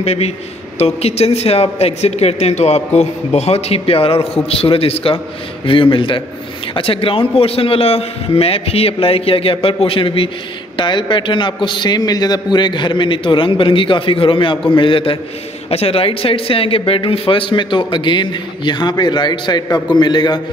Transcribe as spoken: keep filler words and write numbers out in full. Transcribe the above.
पे भी। तो किचन से आप एग्ज़िट करते हैं तो आपको बहुत ही प्यारा और ख़ूबसूरत इसका व्यू मिलता है। अच्छा, ग्राउंड पोर्शन वाला मैप ही अप्लाई किया गया अपर पोर्शन में भी। टाइल पैटर्न आपको सेम मिल जाता है पूरे घर में, नहीं तो रंग बिरंगी काफ़ी घरों में आपको मिल जाता है। अच्छा, राइट साइड से आएंगे बेडरूम फर्स्ट में, तो अगेन यहाँ पे राइट साइड पे आपको मिलेगा।